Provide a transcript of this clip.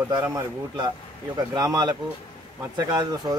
మరి ఊట్ల ఈ యొక్క గ్రామాలకు మత్స్యకారుల.